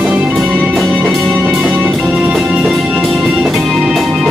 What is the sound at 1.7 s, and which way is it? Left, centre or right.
Music, centre.